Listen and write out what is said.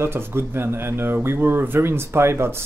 Lot of good band, and we were very inspired by